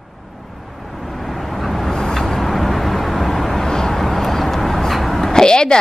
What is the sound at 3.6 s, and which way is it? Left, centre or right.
Vehicle, centre.